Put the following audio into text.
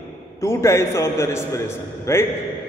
Two types of the respiration, right?